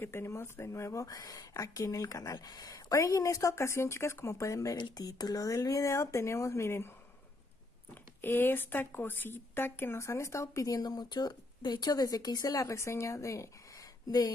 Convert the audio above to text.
Que tenemos de nuevo aquí en el canal. Hoy en esta ocasión, chicas, como pueden ver el título del video, tenemos, miren, esta cosita que nos han estado pidiendo mucho. De hecho, desde que hice la reseña de